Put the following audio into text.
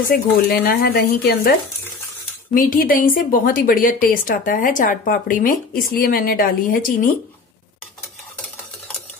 इसे घोल लेना है दही के अंदर। मीठी दही से बहुत ही बढ़िया टेस्ट आता है चाट पापड़ी में, इसलिए मैंने डाली है चीनी।